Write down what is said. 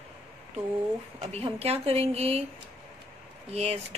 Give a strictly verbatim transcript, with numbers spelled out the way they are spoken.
तो अभी हम क्या करेंगे? Yes.